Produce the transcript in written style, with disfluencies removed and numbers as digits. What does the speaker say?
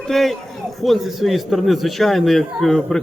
Фонд зі своєї сторони, звичайно, як